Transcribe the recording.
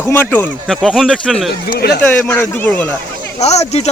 কুমারটোল। না, কখন দেখছিলেন? এটা তো মানে দুপুরবেলা।